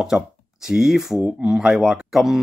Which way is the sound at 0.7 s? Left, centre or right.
Centre.